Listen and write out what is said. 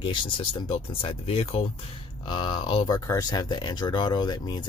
Navigation system built inside the vehicle. All of our cars have the Android Auto. That means